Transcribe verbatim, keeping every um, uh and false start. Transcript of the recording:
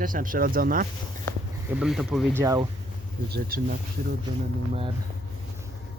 Rzecz nadprzyrodzona. Ja bym to powiedział, rzeczy nadprzyrodzone numer.